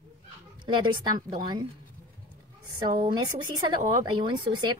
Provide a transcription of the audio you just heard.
Leather stamp doon. So, may susi sa loob. Ayun, susi.